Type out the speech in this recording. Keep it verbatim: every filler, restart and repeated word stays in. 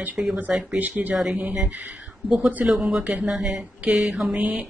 पे ये वज़ाइफ पेश किए जा रहे हैं। बहुत से लोगों का कहना है कि हमें।